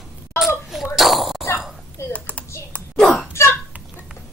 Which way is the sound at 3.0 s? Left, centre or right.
Centre.